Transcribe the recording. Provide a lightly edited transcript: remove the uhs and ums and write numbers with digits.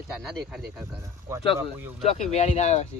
ચાના દેખાડ દેખાડ કરે. ચોકી વેણી ના આવ્યો છે.